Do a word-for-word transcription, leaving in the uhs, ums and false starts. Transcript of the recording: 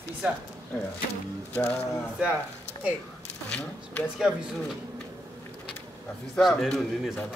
Afisa. Eh, afisa. Afisa. Hey. Sijasikia vizuri. Afisa. Shida yenu ni nini sasa?